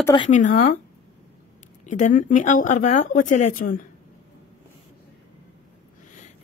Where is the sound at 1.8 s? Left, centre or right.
Left.